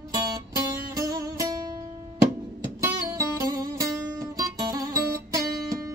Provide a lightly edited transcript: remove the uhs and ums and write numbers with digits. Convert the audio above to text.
(no speech)